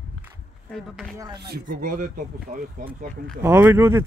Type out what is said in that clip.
I baba Jelena. Mislim, kogod je to postavio, stvarno svaka mu čast. A ovi ljudi.